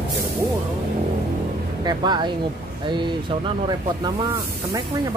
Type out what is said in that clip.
Buru. Kayak Pak, ai sauna nu repot nama kenek mah nya.